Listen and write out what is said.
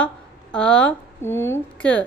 A, N, K.